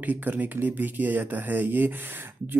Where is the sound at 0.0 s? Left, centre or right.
Right.